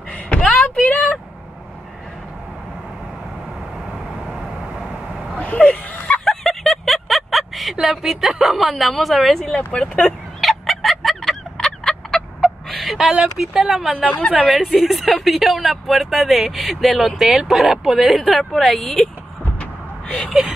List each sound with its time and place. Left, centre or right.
0.3 s a sound: left
4.3 s vehicle: centre
5.4 s a sound: left
6.2 s a sound: centre
7.8 s a woman's voice: centre
9.6 s speech: left
10.4 s fowl: centre
11.5 s turkey: centre
12.9 s speech: centre
19.6 s vehicle: left